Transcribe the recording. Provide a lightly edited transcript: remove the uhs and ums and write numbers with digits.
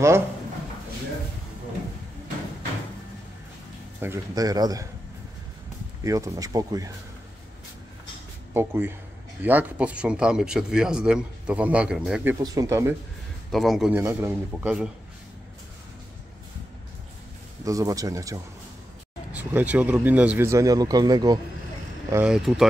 Także daję radę. I oto nasz pokój. Pokój. Jak posprzątamy przed wyjazdem, to wam nagram. Jak nie posprzątamy, to wam go nie nagram i nie pokażę. Do zobaczenia, ciao. Słuchajcie, odrobinę zwiedzania lokalnego tutaj.